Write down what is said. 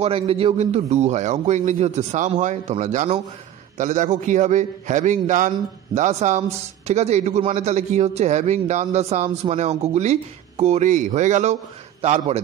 করা ইংরেজিও কিন্তু ডু হয়, অঙ্ক ইংরেজি হচ্ছে সাম হয়, তোমরা জানো। তাহলে দেখো কি হবে, having done the Shams, ঠিক আছে, এইটুকুর মানে তাহলে কি হচ্ছে, having done the Shams মানে অঙ্কগুলি করে, হয়ে গেল। তারপরে।